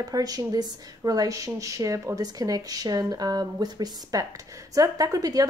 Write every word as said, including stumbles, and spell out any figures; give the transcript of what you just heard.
Approaching this relationship or this connection um, with respect. So that, that could be the other